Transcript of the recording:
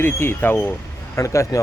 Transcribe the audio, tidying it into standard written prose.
ಈ ರೀತಿ ತಾವು ಹಣಕಾಸಿನ.